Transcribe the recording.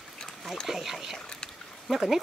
はいはいはいはい。なんか猫。